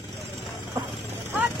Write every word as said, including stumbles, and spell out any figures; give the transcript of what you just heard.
Hot.